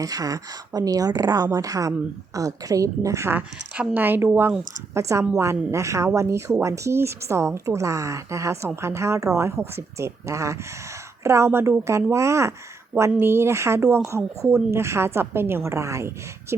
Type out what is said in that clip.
นะคะวันนี้เรามาทำคลิปนะคะทำนายดวงประจำวันนะคะ วันนี้คือวันที่ 22 ตุลานะคะ 2567 นะคะ เรามาดูกันว่าวันนี้นะคะดวงของคุณนะคะจะเป็นอย่างไรคลิป